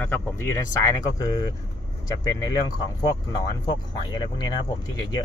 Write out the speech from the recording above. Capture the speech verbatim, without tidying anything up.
นะครับผมที่อยู่ด้านซ้ายนั่นก็คือ จะเป็นในเรื่องของพวกหนอนพวกหอยอะไรพวกนี้นะครับผมที่จะเยอะ